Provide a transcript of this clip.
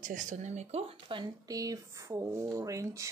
చేస్తుంది మీకు 24 ఇంచ్.